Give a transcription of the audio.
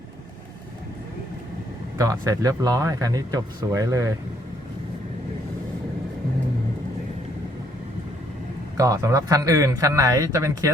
ก็เสร็จเรียบร้อยคันนี้จบสวยเลย ก็สำหรับคันอื่น คันไหนจะเป็นเคส